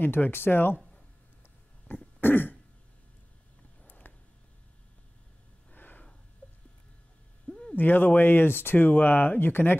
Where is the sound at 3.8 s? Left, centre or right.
Left.